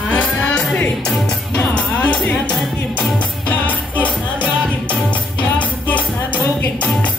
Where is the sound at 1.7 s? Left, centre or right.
Left.